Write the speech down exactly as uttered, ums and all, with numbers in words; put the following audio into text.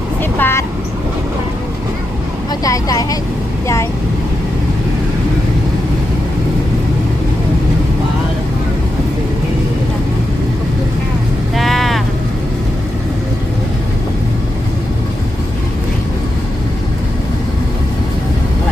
สิบบาท เอาจ่ายจ่ายให้ยาย จ้า